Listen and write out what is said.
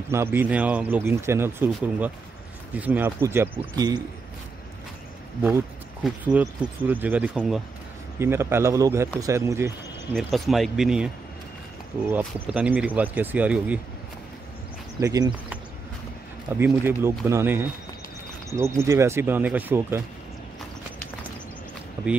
अपना भी नया व्लॉगिंग चैनल शुरू करूँगा, जिसमें आपको जयपुर की बहुत खूबसूरत खूबसूरत जगह दिखाऊंगा। ये मेरा पहला व्लॉग है, तो शायद मेरे पास माइक भी नहीं है, तो आपको पता नहीं मेरी आवाज़ कैसी आ रही होगी। लेकिन अभी मुझे व्लॉग बनाने हैं, व्लॉग मुझे वैसे ही बनाने का शौक़ है। अभी।